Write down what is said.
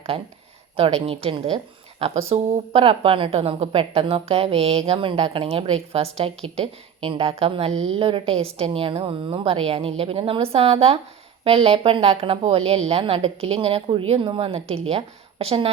തുടങ്ങിയിട്ടുണ്ട്. അപ്പോൾ സൂപ്പർ അപ്പമാണ് കേട്ടോ. നമുക്ക് പെട്ടെന്നൊക്കെ വേഗം ഉണ്ടാക്കണമെങ്കിൽ ബ്രേക്ക്ഫാസ്റ്റ് ആക്കിയിട്ട് ഉണ്ടാക്കാം. നല്ലൊരു ടേസ്റ്റ് തന്നെയാണ്, ഒന്നും പറയാനില്ല. പിന്നെ നമ്മൾ സാധാ വെള്ളയപ്പം ഉണ്ടാക്കണ പോലെയല്ല, നടുക്കിലിങ്ങനെ കുഴിയൊന്നും വന്നിട്ടില്ല. പക്ഷെ.